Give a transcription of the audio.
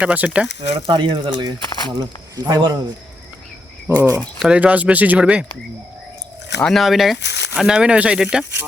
পাশেরটা? এটা তাড়ি হবে তার লাগে ভালো ফাইবার হবে। ও, তাহলে রস বেশি ঝরবে। আর না হবে না, আর না হবে না ওই সাইডেরটা।